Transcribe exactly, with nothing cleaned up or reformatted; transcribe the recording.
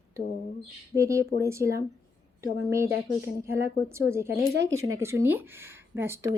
তো বেরিয়ে পড়েছিলাম। তো আমার মেয়ে দেখো এখানে খেলা করছে, ও যেখানেই যায় কিছু না কিছু নিয়ে ব্যস্ত।